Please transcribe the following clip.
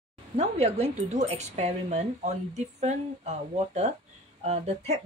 Now we are going to do experiment on different water, the tap.